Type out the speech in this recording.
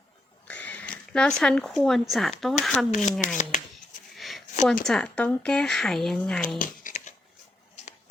แล้วฉันควรจะต้องทำยังไง ควรจะต้องแก้ไขยังไง